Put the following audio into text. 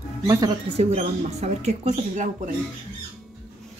Más al rato les sigo grabando más. A ver qué cosas les grabo por ahí.